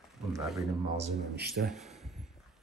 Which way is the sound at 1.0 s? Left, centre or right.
Right.